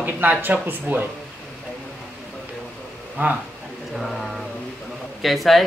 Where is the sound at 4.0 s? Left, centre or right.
Centre.